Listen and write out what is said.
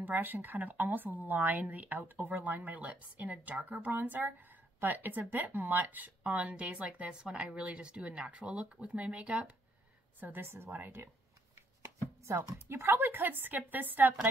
Brush and kind of almost line the overline my lips in a darker bronzer, but it's a bit much on days like this when I really just do a natural look with my makeup. So this is what I do. So you probably could skip this step, but I